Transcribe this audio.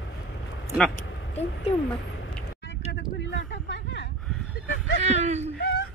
ना।